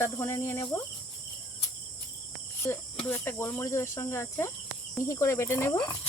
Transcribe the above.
ধনে নিয়ে নেব, দু একটা গোলমরিচের সঙ্গে আছে, মিহি করে বেটে নেব।